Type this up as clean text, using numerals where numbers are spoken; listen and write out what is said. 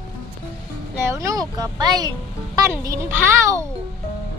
แล้วหนูก็ไปปั้นดินเผา